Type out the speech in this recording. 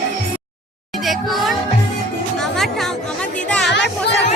দেখুন, আমার দিদা আবার প্রসাদ।